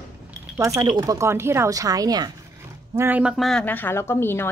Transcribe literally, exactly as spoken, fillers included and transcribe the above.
วัสดุอุปกรณ์ที่เราใช้เนี่ย ง่ายมากๆนะคะ แล้วก็มีน้อย